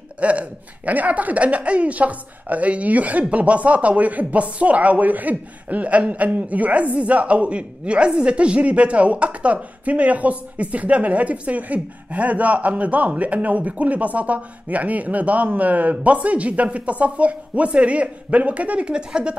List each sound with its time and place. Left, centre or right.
0.2 s a woman's voice: right
18.9 s speech: right